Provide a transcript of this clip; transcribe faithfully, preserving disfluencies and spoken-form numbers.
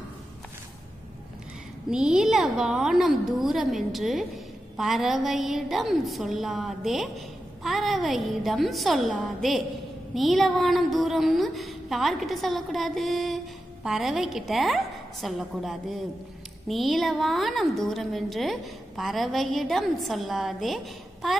நீல வானம் தூரம் என்று பறவையிடம் சொல்லாதே, பறவையிடம் சொல்லாதே. நீலவானம் தூரம்னு யார்கிட்ட சொல்லக்கூடாது? பறவை கிட்ட சொல்லக்கூடாது. நீலவானம் தூரம் என்று பறவையிடம் சொல்லாதே. பற.